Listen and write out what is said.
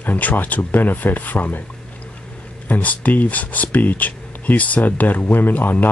and try to benefit from it. In Steve's speech, he said that women are not